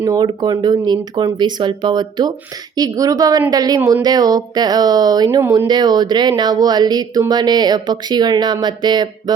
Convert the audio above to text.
ನೋಡಿಕೊಂಡು ನಿಂತ್ಕೊಂಡ್ವಿ ಸ್ವಲ್ಪ ಹೊತ್ತು. ಈ ಗುರುಭವನದಲ್ಲಿ ಮುಂದೆ ಹೋಗ್ತಾ, ಇನ್ನು ಮುಂದೆ ಹೋದರೆ ನಾವು ಅಲ್ಲಿ ತುಂಬಾ ಪಕ್ಷಿಗಳನ್ನ ಮತ್ತು.